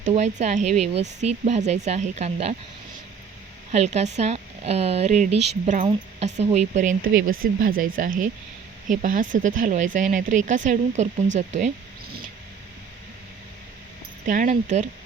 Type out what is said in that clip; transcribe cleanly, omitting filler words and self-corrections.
परतवायचा आहे, व्यवस्थित भाजायचा आहे कांदा. हलकासा रेडिश ब्राऊन असं होईपर्यंत व्यवस्थित भाजायचा आहे. हे पहा, सतत हलवायचं आहे, नाहीतर एका साईडून करपून जातोय. त्यानंतर.